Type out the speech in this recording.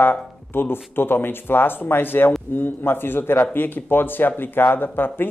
Todo totalmente flácido, mas é uma fisioterapia que pode ser aplicada para